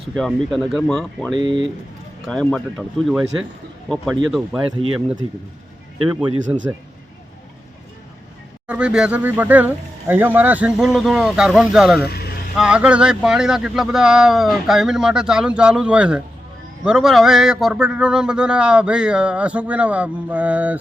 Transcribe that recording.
શું કે અંબિકાનગરમાં પાણી કાયમ માટે ઢળતું જ હોય છે. પણ પડીએ તો ઊભા થઈએ એમ નથી કીધું, એવી પોઝિશન છે. ભાઈ બેચરભાઈ પટેલ, અહીંયા મારા સિંગફૂલનું થોડો કારખાનું ચાલે છે. આ આગળ સાહેબ પાણીના કેટલા બધા કાયમી માટે ચાલુ ને ચાલુ જ હોય છે, બરોબર. હવે એ કોર્પોરેટરોને બધાને આ ભાઈ અશોકભાઈના.